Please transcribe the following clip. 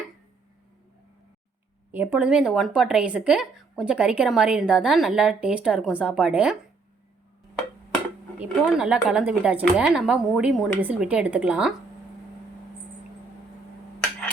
எப்பொழுதுமே இந்த one pot ரைஸுக்கு கொஞ்சம் கறிக்கிற மாதிரி இருந்தால் தான் நல்லா டேஸ்ட்டாக இருக்கும் சாப்பாடு. இப்போது நல்லா கலந்து விட்டாச்சுங்க. நம்ம மூடி 3 விசில் விட்டு எடுத்துக்கலாம்.